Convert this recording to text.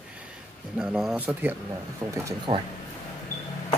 Nên là nó xuất hiện là không thể tránh khỏi.